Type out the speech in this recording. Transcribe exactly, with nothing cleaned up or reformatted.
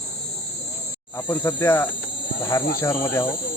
आपण सध्या धारणी शहरमध्ये आहोत.